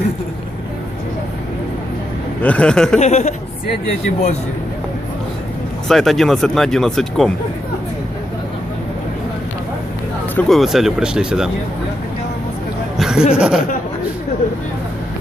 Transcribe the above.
Все дети Божьи. Сайт 11 на 11.com. С какой вы целью пришли сюда?